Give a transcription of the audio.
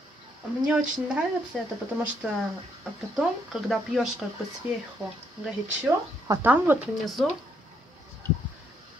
Мне очень нравится это, потому что потом, когда пьешь как бы сверху горячо, а там вот внизу.